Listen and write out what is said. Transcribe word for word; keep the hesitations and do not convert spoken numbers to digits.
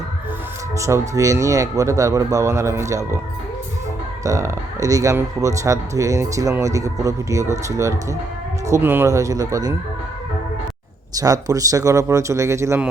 সব ধুয়ে নিয়ে একবারে তারপরে বাবান আর আমি যাব। তা এদিকে আমি পুরো ছাদ ধুয়ে নিচ্ছিলাম, ওইদিকে পুরো ভিডিও করছিল আর কি। খুব নোংরা হয়েছিল কদিন। ছাদ পরিষ্কার করার পরে চলে গেছিলাম।